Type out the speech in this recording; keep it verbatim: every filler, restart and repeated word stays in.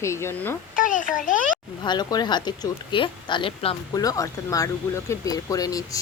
সেই জন্য ভালো করে হাতে চটকে তালের প্লাম্পগুলো অর্থাৎ মাড়ুগুলোকে বের করে নিচ্ছি।